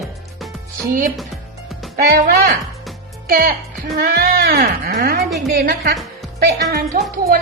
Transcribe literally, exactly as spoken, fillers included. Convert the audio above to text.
Sheep แปลว่า แกะค่ะอ่าเด็กๆนะคะ ไปอ่านทบทวน